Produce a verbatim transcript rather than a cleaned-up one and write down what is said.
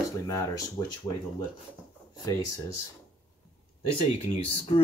It matters which way the lip faces. They say you can use screws.